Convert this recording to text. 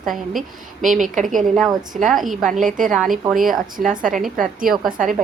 వస్తాయండి. మేము ఎక్కడికి వెళ్ళినా వచ్చినా ఈ బండ్లు అయితే రాని పోని వచ్చినా సరే ప్రతి ఒక్కసారి.